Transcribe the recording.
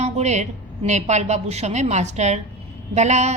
নগরের নেপালবাবুর সঙ্গে মাস্টার বেলা